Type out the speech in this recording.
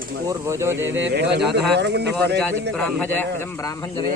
పూర్వజో దేవేభ్యో జాతః నమోర్జాయ బ్రాహ్మజ Azam Brahman.